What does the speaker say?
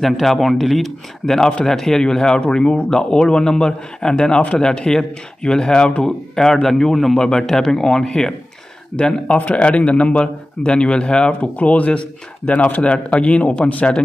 Then tap on delete. Then after that here you will have to remove the old one number, and then after that here you will have to add the new number by tapping on here. Then after adding the number, then you will have to close this. Then after that again open setting.